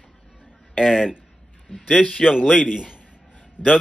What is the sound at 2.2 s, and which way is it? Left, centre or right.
Speech, right.